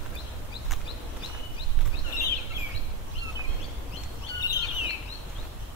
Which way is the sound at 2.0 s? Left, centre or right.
Left.